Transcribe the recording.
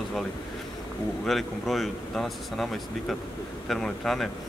Odazvali u velikom broju. Danas je sa nama i sindikat termoelektrane.